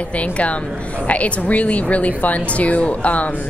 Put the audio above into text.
I think it's really, really fun to